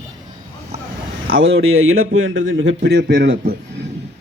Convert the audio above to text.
அவருடைய இழப்பு என்றது மிகப்பெரிய பேரிழப்பு.